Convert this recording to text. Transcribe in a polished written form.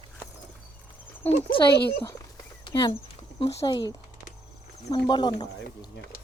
ใส่อีก นั่น มาใส่อีก มันบ่ล้นดอก หลายอยู่เนี่ย